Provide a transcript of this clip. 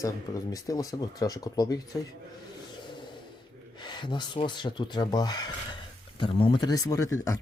Це розмістилося, ну, треба ще котловий цей насос, ще тут треба термометр десь варити. А.